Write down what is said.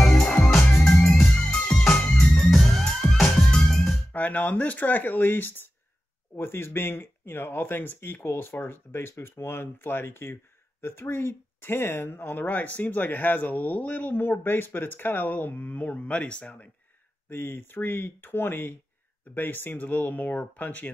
All right, now on this track at least, with these being, you know, all things equal as far as the Bassboost 1 flat EQ, the 310 on the right seems like it has a little more bass, but it's kind of a little more muddy sounding. The 320, the bass seems a little more punchy.